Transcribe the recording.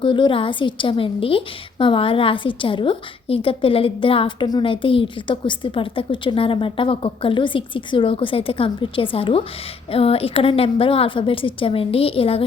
రాసి ఇచ్చామండి. మా వారు రాసి ఇచ్చారు. ఇంకా పిల్లలిద్దరు ఆఫ్టర్నూన్ అయితే వీటితో కుస్తీ పడతా కూర్చున్నారన్నమాట. ఒక్కొక్కరు 6 6 సుడోకుస్ అయితే కంప్లీట్ చేశారు. ఇక్కడ నెంబరు ఆల్ఫాబెట్స్ ఇచ్చామండి. ఇలాగ.